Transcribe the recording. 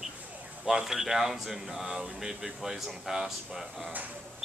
A lot of third downs, and we made big plays on the pass, but.